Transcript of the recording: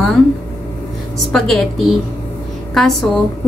Spaghetti. Kaso,